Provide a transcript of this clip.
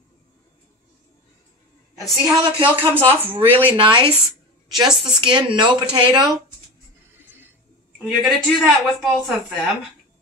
And see how the peel comes off really nice? Just the skin, no potato. And you're going to do that with both of them.